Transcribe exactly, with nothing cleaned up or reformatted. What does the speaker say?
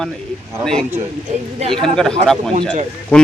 মানে এখানকার হারা পঞ্চায়েত। কোন?